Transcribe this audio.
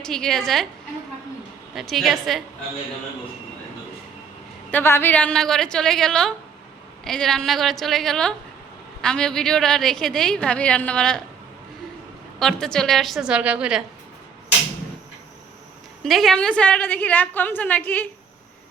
ঠিক হয়ে যায়। তা ঠিক আছে। তো ভাবি রান্নাঘরে চলে গেল, এই যে রান্নাঘরে চলে গেল। আমিও ভিডিওটা রেখে দেই, ভাবি রান্না বাড়া করতে চলে আসছে ঝরগা করে। দেখি আপনার চেহারাটা দেখি রাগ কমছে নাকি?